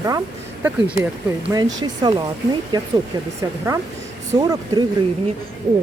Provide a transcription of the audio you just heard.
Грам, такий же, як той менший, салатний, 550 грам, 43 гривні. О,